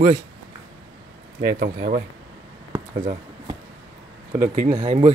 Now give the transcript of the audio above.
Đây tổng thể đây. Giờ có đường kính là 20.